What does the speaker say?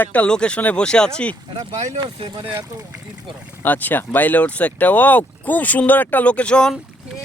একটা লোকেশনে বসে আছি। এটা বাইলে হচ্ছে মানে এত ঈদ পর। আচ্ছা, বাইলে উঠছে একটা, ও খুব সুন্দর একটা লোকেশন।